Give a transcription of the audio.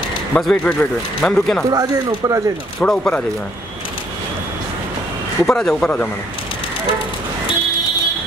बस wait wait wait wait ma'am, रुकिए ना। थोड़ा आ जाइए ना, ऊपर आ जाइए ना। थोड़ा ऊपर आ जाइए मैम, ऊपर आ जाओ, ऊपर आ जाओ मैडम।